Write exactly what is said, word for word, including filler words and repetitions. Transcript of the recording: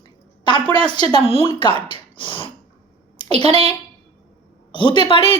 তারপরে আসছে the moon card. এখানে হতে পারে।